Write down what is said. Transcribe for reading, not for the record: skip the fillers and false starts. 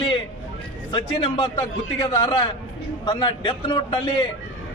ಸಚಿನ್ ಎಂಬಂತ ಗುತ್ತಿಗೆದಾರ ತನ್ನ ಡೆತ್ ನೋಟ್ನಲ್ಲಿ.